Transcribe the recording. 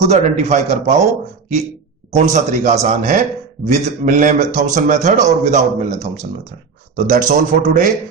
खुद आइडेंटिफाई कर पाओ कि कौन सा तरीका आसान है, with Milne Thomson method और without Milne Thomson method. तो that's all for today.